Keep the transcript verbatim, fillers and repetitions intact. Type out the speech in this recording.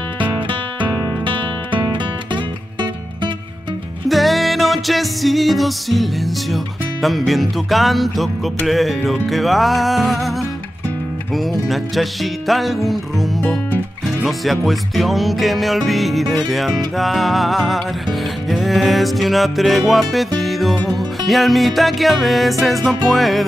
De noche he sido silencio, también tu canto coplero que va. Una chayita, algún rumbo, no sea cuestión que me olvide de andar. Es que una tregua ha pedido mi almita que a veces no puede.